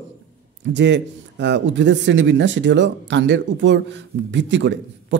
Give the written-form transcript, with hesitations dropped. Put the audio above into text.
যে উদ্ভিদের শ্রেণীবিন্যাস সেটি হলো কাণ্ডের উপর ভিত্তি করে।